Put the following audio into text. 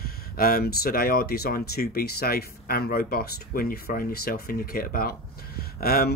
So they are designed to be safe and robust when you're throwing yourself and your kit about.